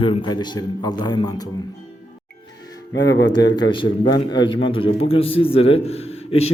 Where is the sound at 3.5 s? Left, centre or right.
Centre.